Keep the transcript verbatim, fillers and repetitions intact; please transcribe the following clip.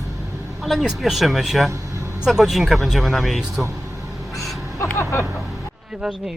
Ale nie spieszymy się. Za godzinkę będziemy na miejscu. Najważniejsze.